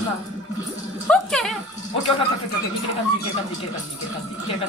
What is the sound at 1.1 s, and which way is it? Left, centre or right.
Music, centre.